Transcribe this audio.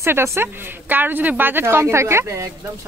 Set আছে। কারো যদি বাজেট কম থাকে। একদম।